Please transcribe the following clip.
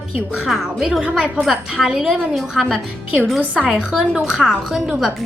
ผิวขาวไม่รู้ทำไมพอแบบทาเรื่อยๆมันมีความแบบผิวดูใสขึ้นดูขาวขึ้นดูแบบ